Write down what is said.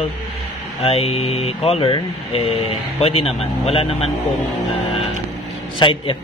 Ay color, eh, pwede naman. Wala naman pong side effect.